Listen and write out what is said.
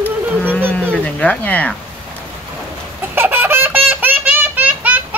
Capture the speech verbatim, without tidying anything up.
Ừ, đừng rớt nha.